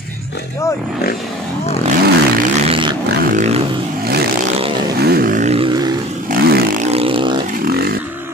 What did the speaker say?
Yoy.